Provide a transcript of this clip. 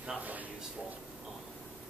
Not really useful.